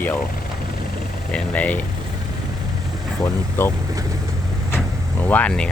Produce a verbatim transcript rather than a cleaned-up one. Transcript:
ยว เป็นไร ฝนตก เมื่อวานนี่.